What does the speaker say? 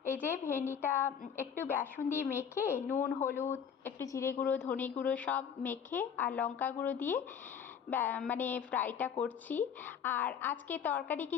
এই যে ভেন্ডিটা একটু বেসন দিয়ে মেখে নুন হলুদ একটু জিরে গুঁড়ো ধনে গুঁড়ো সব মেখে আর লঙ্কা গুঁড়ো দিয়ে মানে ফ্রাইটা করছি। আর আজকে তরকারি।